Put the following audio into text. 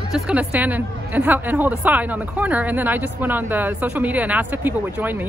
Just gonna stand and hold a sign on the corner, and then I just went on the social media and asked if people would join me.